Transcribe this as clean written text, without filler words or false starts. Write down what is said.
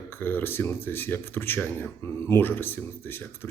Розцінитись як втручання, може розцінитись як втручання.